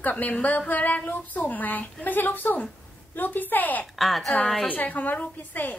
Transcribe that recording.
กับ member เพื่อแลกรูปสุ่มไง ไม่ใช่รูปสุ่ม รูปพิเศษ ใช่ เขาใช้คำว่ารูปพิเศษ